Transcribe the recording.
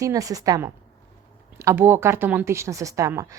Система або картомантична система.